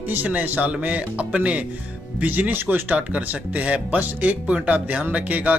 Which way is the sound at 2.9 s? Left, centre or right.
Right.